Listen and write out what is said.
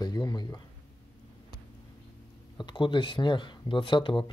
Ё-моё. Откуда снег 20.